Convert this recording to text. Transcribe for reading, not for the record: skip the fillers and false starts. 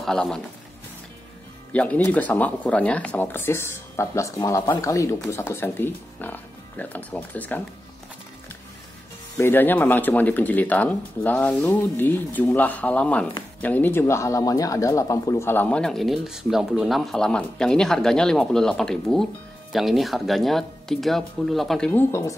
Halaman. Yang ini juga sama ukurannya, sama persis, 14,8 kali 21 cm. Nah, kelihatan sama persis kan? Bedanya memang cuma di penjilitan, lalu di jumlah halaman. Yang ini jumlah halamannya ada 80 halaman, yang ini 96 halaman. Yang ini harganya 58.000, yang ini harganya 38.000 kalau nggak.